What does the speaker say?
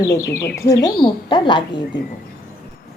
ঢেলে দিব, ঢেলে মুখটা লাগিয়ে দিব।